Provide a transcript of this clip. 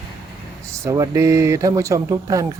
สวัสดีท่านผู้ชมทุกท่าน